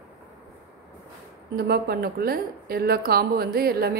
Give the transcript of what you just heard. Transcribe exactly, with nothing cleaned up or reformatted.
இந்த மாதிரி பண்ணக்குள்ளே எல்லா காம்பும் வந்து எல்லாமே.